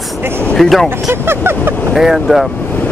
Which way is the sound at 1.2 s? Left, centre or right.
Right.